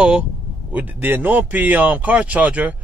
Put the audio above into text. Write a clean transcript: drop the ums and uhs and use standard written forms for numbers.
With the Ainope car charger,